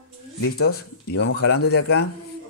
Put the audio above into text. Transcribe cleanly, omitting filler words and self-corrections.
¿Listos? Y vamos jalando desde acá.